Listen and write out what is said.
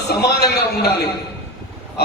సమానంగా ఉండాలి.